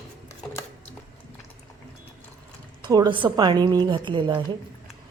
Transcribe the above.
थोडंसं पाणी मी घातलेलं आहे.